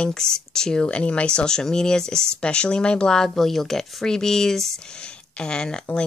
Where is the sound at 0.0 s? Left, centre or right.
Centre.